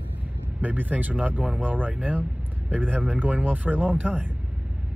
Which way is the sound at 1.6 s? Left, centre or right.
Right.